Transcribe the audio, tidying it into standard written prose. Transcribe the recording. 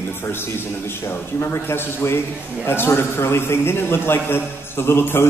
In the first season of the show. Do you remember Kess's wig? Yeah. That sort of curly thing. Didn't it look like the little cozy?